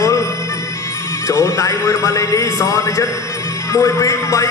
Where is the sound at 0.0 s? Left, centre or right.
Left.